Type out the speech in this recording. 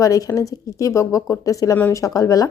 আর এখানে যে কী কী বকবক করতেছিলাম আমি সকালবেলা।